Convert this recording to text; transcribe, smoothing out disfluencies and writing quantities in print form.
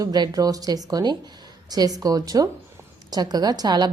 Bread roast చేసుకొని చేసుకోవచ్చు చక్కగా. చాలా.